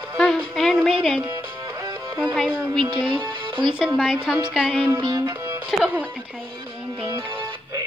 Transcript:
Animated. Vampire VJ, voiced by Tom Scott and Bing. Ending.